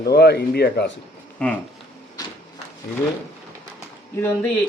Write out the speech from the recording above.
ரூபா இந்தியா காசு. இது வந்து.